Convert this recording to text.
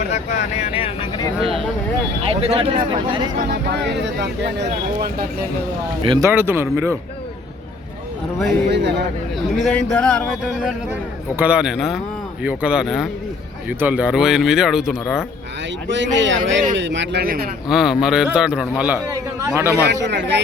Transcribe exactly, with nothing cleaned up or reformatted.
ఎంత అడుగుతున్నారు మీరు? అరవై ఎనిమిది అయిన ధర అరవై తొమ్మిది. ఒక్కదానేనా? ఈ ఒక్కదానే? యువతలది అరవై ఎనిమిది అడుగుతున్నారా? అయిపోయింది, అరవై ఎనిమిది మాట్లాడినాము. ఆ, మరి ఎంత అంటున్నాడు మళ్ళా? మాట మాట.